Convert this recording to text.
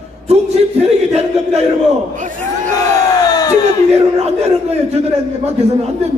중심 세력이 되는 겁니다, 여러분. 맞습니다. 지금 이대로는 안 되는 거예요. 저들에게 맡겨서는 안 됩니다.